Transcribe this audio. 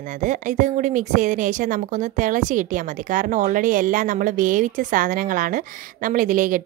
ഇതും കൂടി മിക്സ് ചെയ്തതിന് ശേഷം നമുക്കൊന്ന് തിളച്ച് കിട്ടിയാൽ മതി. കാരണം ഓൾറെഡി എല്ലാം നമ്മൾ വേവിച്ച സാധനങ്ങളാണ് നമ്മളിതിലേക്ക്.